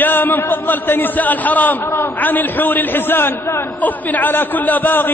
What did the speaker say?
يا من فضلت نساء الحرام عن الحور الحسان، أف على كل باغ.